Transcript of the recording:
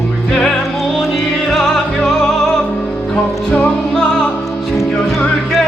때문이라면 걱정 마, 챙겨줄게.